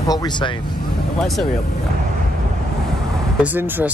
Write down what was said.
What are we saying? Let's hurry up. It's interesting.